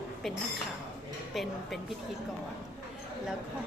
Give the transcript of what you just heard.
เป็นนักข่าวเป็นพิธีกร แล้วก็